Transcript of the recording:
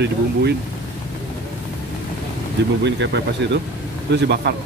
Dibumbuin kayak pepes itu, terus dibakar.